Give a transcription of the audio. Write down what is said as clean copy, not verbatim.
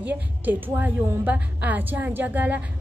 Tetwayomba, akyanjagala.